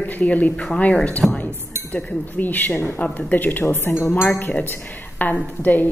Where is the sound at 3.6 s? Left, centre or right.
Left.